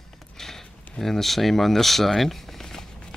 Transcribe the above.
And the same on this side.